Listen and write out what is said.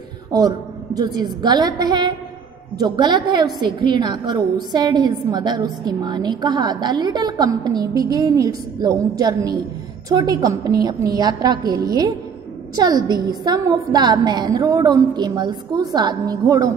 और जो चीज़ गलत है, जो गलत है उससे घृणा करो। Said his mother, उसकी माँ ने कहा। The little company began its long journey. छोटी कंपनी अपनी यात्रा के लिए चल दी। Some of the man rode on camels. कुछ आदमी घोड़ों।